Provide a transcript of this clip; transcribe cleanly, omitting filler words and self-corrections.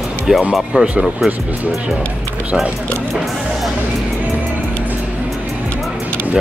Yeah, on my personal Christmas list, y'all. What's up?